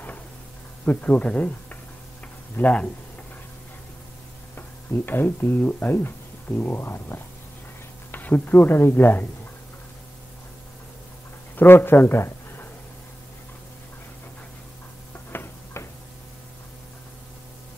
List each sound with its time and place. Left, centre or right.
0.8 s speech: left
4.6 s speech: left
11.5 s speech: left
15.3 s tick-tock: left